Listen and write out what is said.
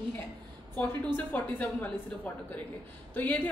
है, 42 से 47 वाले सिर्फ ऑर्डर करेंगे। तो ये थी।